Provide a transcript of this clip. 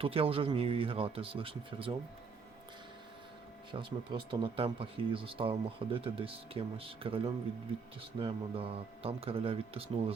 Тут я вже вмію і грати з лишнім ферзем. Зараз ми просто на темпах її заставимо ходити десь з кимось. Королем відтиснемо, да. Там короля відтиснули.